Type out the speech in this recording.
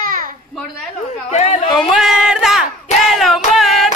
Mordelo, ¡Que lo muerda! ¡Que lo muerda!